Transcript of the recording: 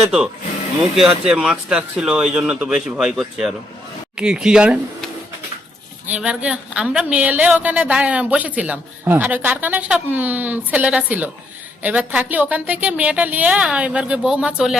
তো মুখে হচ্ছে মাস্ক টাস্ক ছিল, ওই জন্য তো বেশি ভয় করছে আরো। কি কি জানেন? এবার আমরা মেয়েলে ওখানে বসেছিলাম। আর ওই কারখানায় সব ছেলেরা ছিল। এবার থাকলে ওখান থেকে মেয়েটা নিয়ে এবার বৌমা চলে।